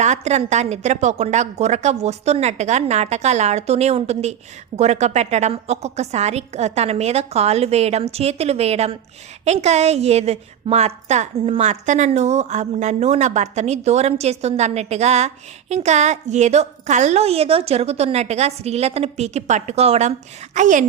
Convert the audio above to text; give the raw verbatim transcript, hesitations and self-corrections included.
రాత్రంతా నిద్రపోకుండా గురక వస్తున్నట్టుగా నాటకాలు ఆడుతూనే ఉంటుంది. గురక పెట్టడం, ఒక్కొక్కసారి తన మీద కాళ్ళు వేయడం, చేతులు వేయడం, ఇంకా ఏది మా అత్త మా అత్త నన్ను నన్ను నా భర్తని దూరం చేస్తుంది అన్నట్టుగా, ఇంకా ఏదో కల్లో ఏదో జరుగుతున్నట్టుగా శ్రీలతను పీకి పట్టుకోవడం అవన్నీ.